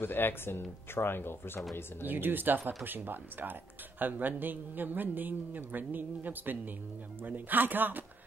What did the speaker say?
With X and triangle for some reason. You do stuff by pushing buttons, got it. I'm running, I'm running, I'm running, I'm spinning, I'm running. Hi, cop!